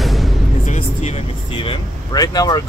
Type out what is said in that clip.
His name is Steven McSteven. Right now we're